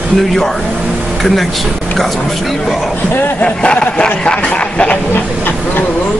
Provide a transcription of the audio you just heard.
New York Connection Gospel Show.